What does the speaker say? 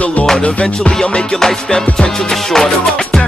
The Lord. Eventually I'll make your lifespan potentially shorter.